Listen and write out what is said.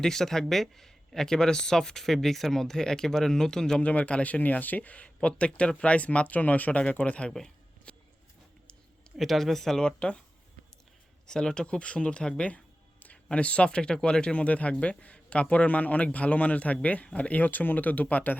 ফেব্রিক্সটা থাকবে একেবারে সফট ফেব্রিক্সের মধ্যে, একেবারে নতুন জমজমের কালেকশন নিয়ে আসি। প্রত্যেকটার প্রাইস মাত্র 900 টাকা করে থাকবে। এটা আসবে সালোয়ারটা, সালোয়ারটা খুব সুন্দর থাকবে, মানে সফট একটা কোয়ালিটির মধ্যে থাকবে, কাপড়ের মান অনেক ভালো মানের থাকবে। আর এই হচ্ছে মূলত দুপাট্টা।